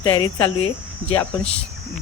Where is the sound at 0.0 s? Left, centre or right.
Centre.